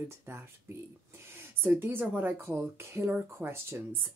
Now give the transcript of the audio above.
That be? So these are what I call killer questions.